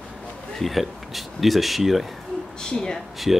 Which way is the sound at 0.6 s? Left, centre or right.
Centre.